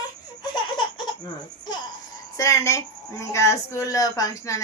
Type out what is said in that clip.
సరే అండి, ఇంకా స్కూల్లో ఫంక్షన్.